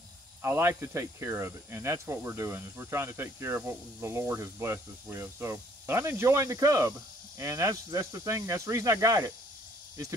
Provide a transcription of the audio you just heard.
I like to take care of it, and that's what we're doing, is we're trying to take care of what the Lord has blessed us with. So, but I'm enjoying the Cub, and that's the thing, that's the reason I got it, is to